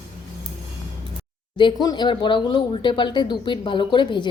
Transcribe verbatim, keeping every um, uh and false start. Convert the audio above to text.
দেখুন, এবার বড়াগুলো উল্টে পাল্টে দু পিঠ ভালো করে ভেজে।